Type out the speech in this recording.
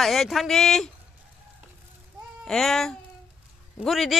Ei thangdi. Guri di.